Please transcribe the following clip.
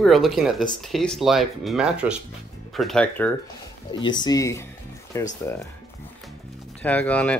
We are looking at this Tastelife mattress protector. You see, here's the tag on it.